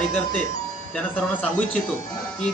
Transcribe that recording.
कार्यकर्ते त्यांना सर्वांना सांगू इच्छितो की.